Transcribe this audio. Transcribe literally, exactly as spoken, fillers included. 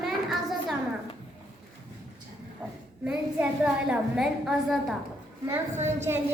Mən Azadam. Mən Cəbrayılam, mən Azadam. Mən Xankəndiyəm.